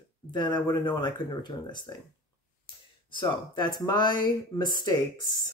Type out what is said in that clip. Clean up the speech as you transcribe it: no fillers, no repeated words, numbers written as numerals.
then I would have known I couldn't return this thing. So that's my mistakes.